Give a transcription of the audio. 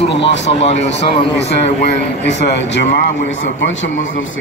Rasulullah sallallahu alaihi wasallam, he said when it's a jama'ah, when it's a bunch of Muslims.